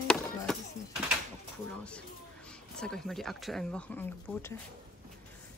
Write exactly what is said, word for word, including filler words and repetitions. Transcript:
Ich weiß es nicht. Sieht auch cool aus. Ich zeige euch mal die aktuellen Wochenangebote.